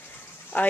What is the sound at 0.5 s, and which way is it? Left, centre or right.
Speech, left.